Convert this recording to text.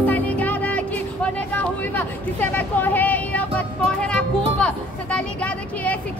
Tá ligada aqui, ô nega ruiva, que cê vai correr e eu vou correr na curva. Cê tá ligada que esse